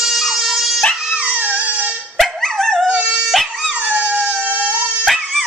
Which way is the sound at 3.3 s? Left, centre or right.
Centre.